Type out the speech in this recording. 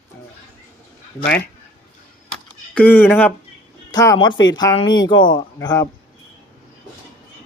เห็นไหม คือนะครับ ถ้า MOSFET พังนี่ก็นะครับ